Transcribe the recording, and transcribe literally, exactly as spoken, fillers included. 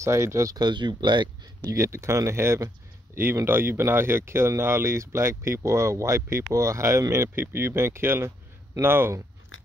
Say just 'cause you black, you get to come to heaven, even though you've been out here killing all these black people or white people or however many people you've been killing. No.